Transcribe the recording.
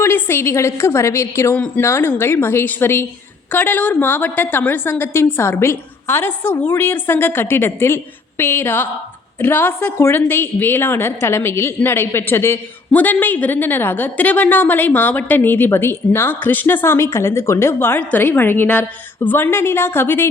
ஒலி செய்திகளுக்கு வரவேற்கிறோம். நான் உங்கள் மகேஸ்வரி. கடலூர் மாவட்ட தமிழ் சங்கத்தின் சார்பில் அரசு ஊழியர் சங்க கட்டிடத்தில் பேரா ராச குழந்தை வேளாணர் தலைமையில் நடைபெற்றது. முதன்மை விருந்தினராக திருவண்ணாமலை மாவட்ட நீதிபதி நா. கிருஷ்ணசாமி கலந்து கொண்டு வாழ்த்துரை வழங்கினார். வண்ணநிலா கவிதை.